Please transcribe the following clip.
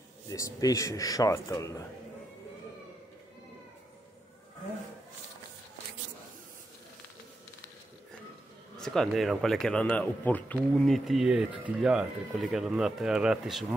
The Space Shuttle. Queste qua erano quelle che erano Opportunity e tutti gli altri, quelli che erano atterrati su.